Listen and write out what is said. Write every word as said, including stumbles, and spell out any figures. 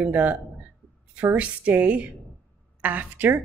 The first day after.